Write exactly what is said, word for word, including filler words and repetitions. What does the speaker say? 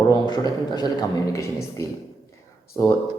অংশটা কিন্তু আসলে communication skill. So.